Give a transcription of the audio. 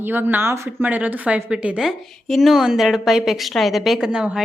ಇವಾಗ ನಾವು ಫಿಟ್ ಮಾಡಿರೋದು 5 ಫೀಟ್ ಇದೆ. ಇನ್ನೂ ಒಂದೆರಡು ಪೈಪ್ ಎಕ್ಸ್ಟ್ರಾ ಇದೆ. ಬೇಕಾದ್ರೆ ನಾವು.